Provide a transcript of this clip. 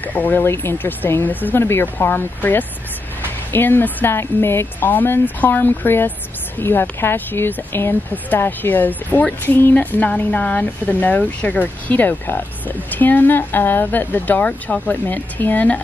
Really interesting. This is going to be your Parm Crisps in the snack mix. Almonds, Parm Crisps, you have cashews and pistachios. $14.99 for the no sugar keto cups. 10 of the dark chocolate mint, 10